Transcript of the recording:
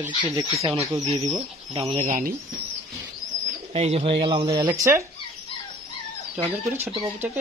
দেখতেছি, এখন ওকেও দিয়ে দিব। এটা আমাদের রানী। এই যে হয়ে গেল আমাদের অ্যালেক্সের। আদর করি ছোট বাবুটাকে।